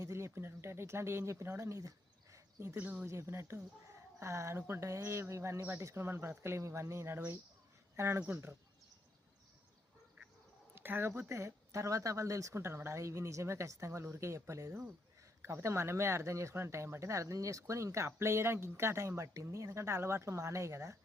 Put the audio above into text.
నీతులు చెప్పినట్టు ఉంటాయి. అంటే ఇట్లాంటివి ఏం చెప్పినా కూడా నీతులు చెప్పినట్టు అనుకుంటే ఇవన్నీ పట్టించుకుని మనం బ్రతకలేము, ఇవన్నీ నడవయి అని అనుకుంటారు. కాకపోతే తర్వాత వాళ్ళు తెలుసుకుంటారు అనమాట, అరే ఇవి నిజమే, ఖచ్చితంగా వాళ్ళు ఊరికే చెప్పలేదు, కాకపోతే మనమే అర్థం చేసుకోవడానికి టైం పట్టింది, అర్థం చేసుకొని ఇంకా అప్లై చేయడానికి ఇంకా టైం పట్టింది, ఎందుకంటే అలవాట్లు మానాయి కదా.